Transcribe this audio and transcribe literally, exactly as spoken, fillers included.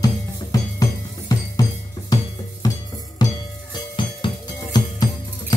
(no speech)